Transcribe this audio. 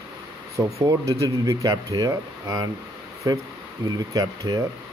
So 4 digit will be kept here and fifth will be kept here.